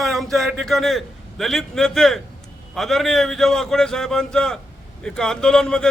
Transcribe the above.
आमच्या या ठिकाणी दलित नेते आदरणीय विजय वाकोडे साहेबांचा एक आंदोलनमध्ये.